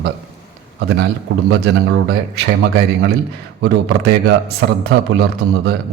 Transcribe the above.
അതിനാൽ കുടുംബജനങ്ങളുടെ ക്ഷേമകാര്യങ്ങളിൽ ഒരു പ്രത്യേക ശ്രദ്ധ പുലർത്തുന്നത്.